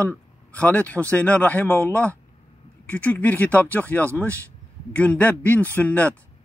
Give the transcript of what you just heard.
Halid Hüseyin'e rahimahullah küçük bir kitapçık yazmış. Günde 1000 sünnet.